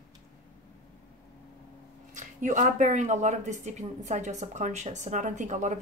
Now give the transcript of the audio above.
You are burying a lot of this deep inside your subconscious, and I don't think a lot of